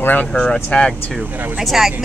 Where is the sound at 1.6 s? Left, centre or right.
Centre.